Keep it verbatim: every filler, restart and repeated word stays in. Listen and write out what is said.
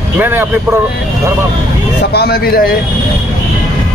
मैंने अपने घर सपा में भी रहे।